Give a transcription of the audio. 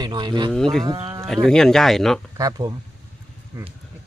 หน่อยๆนะ อยู่อันอยู่เฮียนยายเนาะ ครับผม